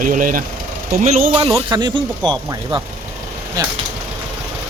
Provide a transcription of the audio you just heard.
อยู่เลยนะ ผมไม่รู้ว่ารถคันนี้เพิ่งประกอบใหม่เปล่า เนี่ย